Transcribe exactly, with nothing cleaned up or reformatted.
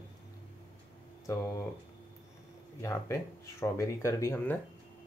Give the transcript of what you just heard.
तो यहाँ पे स्ट्रॉबेरी कर दी हमने।